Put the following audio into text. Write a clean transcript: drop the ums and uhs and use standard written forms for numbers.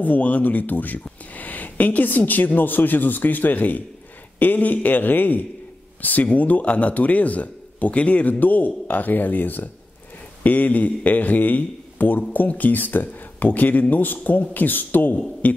Ano litúrgico. Em que sentido nosso Senhor Jesus Cristo é rei? Ele é rei segundo a natureza, porque ele herdou a realeza. Ele é rei por conquista, porque ele nos conquistou e